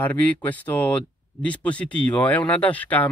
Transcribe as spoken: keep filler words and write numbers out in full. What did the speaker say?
Questo dispositivo è una dashcam.